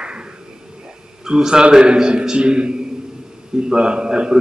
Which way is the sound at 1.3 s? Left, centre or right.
Centre.